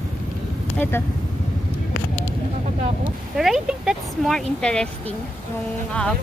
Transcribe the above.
Ito. Nakakatakot. Pero I think that's more interesting. Yung